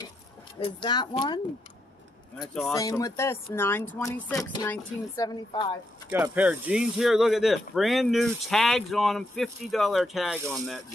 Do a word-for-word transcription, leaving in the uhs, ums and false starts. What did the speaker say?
Is that one? That's awesome. Same with this, nine twenty-six, nineteen seventy-five. Got a pair of jeans here. Look at this. Brand new tags on them. fifty dollar tag on that.